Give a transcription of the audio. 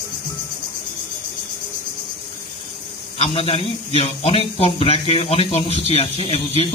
আমরা জানি যে অনেক ব্র্যাকের অনেক কর্মসূচি আছে এবং যে।